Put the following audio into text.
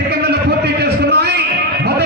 సెకండ్లు పూర్తి చేసుకున్నాయి. మొదటి.